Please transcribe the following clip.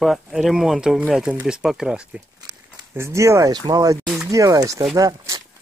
По ремонту вмятин без покраски. Сделаешь, молодец, сделаешь, тогда.